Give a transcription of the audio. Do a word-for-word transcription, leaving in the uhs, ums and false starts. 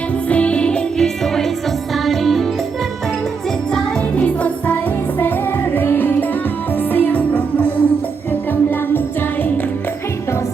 สีที่สวยสดใส นั่นเป็นจิตใจที่สดใสเสรี เสียงปรบมือคือกำลังใจ ให้ต่อ